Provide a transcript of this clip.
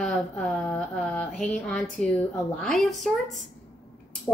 Of hanging on to a lie of sorts.